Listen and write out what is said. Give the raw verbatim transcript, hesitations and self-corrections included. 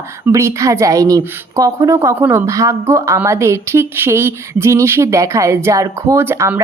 বৃথা যায়নি। কখনো কখনো ভাগ্য আমাদের ঠিক সেই জিনিসই দেখায় যার খোঁজ আমরা।